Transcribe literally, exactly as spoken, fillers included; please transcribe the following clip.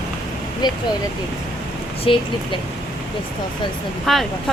Metro ile değil. Şehitlikle Guest House arasında bir Ha, durak var.